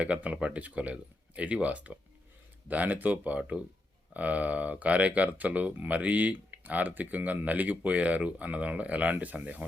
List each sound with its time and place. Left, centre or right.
0.0 s speech: centre